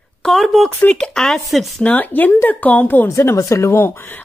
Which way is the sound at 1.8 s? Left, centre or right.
Left.